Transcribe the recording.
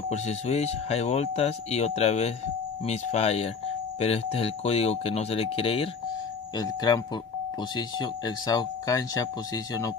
Por si switch, high voltage y otra vez misfire. Pero este es el código que no se le quiere ir. El crank position, exhaust camshaft position no.